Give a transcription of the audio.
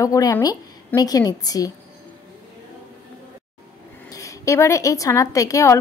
করে আমি মেখে নিচ্ছি। এবারে এই ছানার থেকে অল্প